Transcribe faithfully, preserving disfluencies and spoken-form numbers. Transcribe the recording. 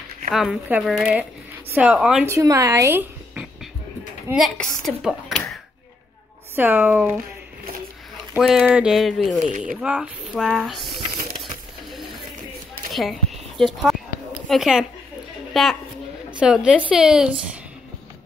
Um, cover it. So on to my next book. So where did we leave off last? Okay, just pop. Okay, back. So this is.